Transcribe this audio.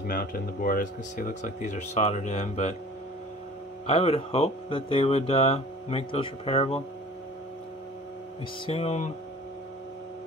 Mounted in the board. As you can see, it looks like these are soldered in, but I would hope that they would make those repairable. I assume.